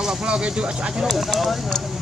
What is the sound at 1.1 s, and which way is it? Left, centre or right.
Speech, centre.